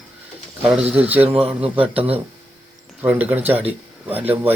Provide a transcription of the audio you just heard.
കട അടച്ച് തിരിച്ച് വരുമ്പോൾ അവിടുന്ന് പെട്ടെന്ന് ഫ്രണ്ടിലേക്കാണ് ചാടി. നല്ല.